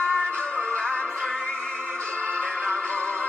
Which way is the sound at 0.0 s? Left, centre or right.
Left.